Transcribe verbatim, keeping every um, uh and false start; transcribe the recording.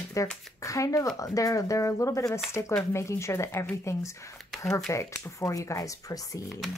They're kind of, they're, they're a little bit of a stickler of making sure that everything's perfect before you guys proceed.